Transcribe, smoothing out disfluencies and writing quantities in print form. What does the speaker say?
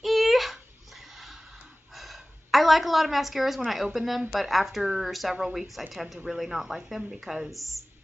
I like a lot of mascaras when I open them, but after several weeks I tend to really not like them because